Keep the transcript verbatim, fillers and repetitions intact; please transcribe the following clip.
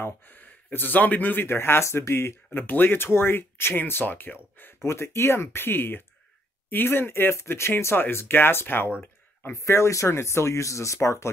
It's a zombie movie, there has to be an obligatory chainsaw kill. But with the E M P, even if the chainsaw is gas-powered, I'm fairly certain it still uses a spark plug.